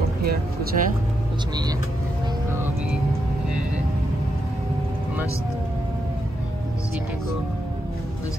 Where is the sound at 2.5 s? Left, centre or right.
Centre.